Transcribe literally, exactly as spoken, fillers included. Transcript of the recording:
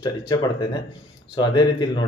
ಇಚ್ಛೆ ಪಡ್ತೇನೆ. ಸೊ ಅದೇ ರೀತಿಲಿ ನೋಡಿ.